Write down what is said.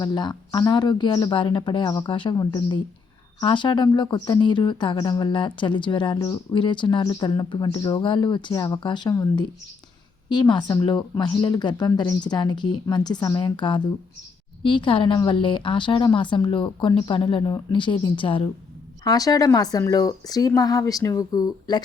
వల్ల అనారోగ్యాలు బారిన పడే అవకాశం ఉంటుంది. ఆషాఢంలో కొత్త నీరు తాగడం వల్ల చలి జ్వరాలు, విరేచనాలు, తలనొప్పి వంటి రోగాలు వచ్చే అవకాశం ఉంది. ఈ మాసంలో మహిళలు గర్భం ధరించడానికి మంచి సమయం కాదు. ఈ కారణం వల్లే ఆషాఢ మాసంలో కొన్ని పనులను నిషేధించారు. ఆషాఢ మాసంలో శ్రీ మహావిష్ణువుకు.